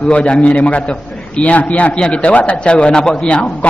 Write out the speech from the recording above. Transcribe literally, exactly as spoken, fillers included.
Jangan dia kata. Kiah kiah kiah kita buat tak cara nampak kiah.